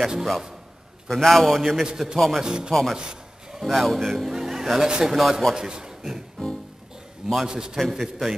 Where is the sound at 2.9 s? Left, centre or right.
Centre.